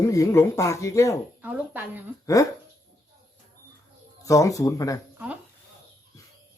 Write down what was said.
งอิงหลงปากอีกแล้ว เอาลงปากหยัง ฮะ20พะนะ เอา